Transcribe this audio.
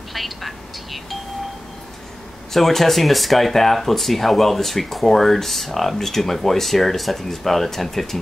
Played back to you. So we're testing the Skype app. Let's see how well this records. I'm just doing my voice here. Just I think it's about a 10-15